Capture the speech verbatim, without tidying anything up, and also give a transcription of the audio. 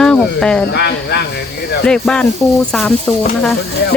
ห้าหกแปด เลขบ้านปูสามศูนย์นะคะ